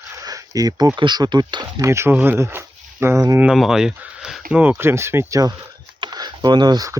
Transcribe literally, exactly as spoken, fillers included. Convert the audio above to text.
І поки що тут нічого не- немає. Ну, окрім сміття. Воно.